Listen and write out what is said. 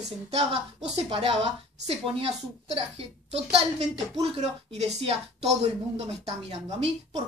Sentaba o se paraba, se ponía su traje totalmente pulcro y decía: todo el mundo me está mirando a mí.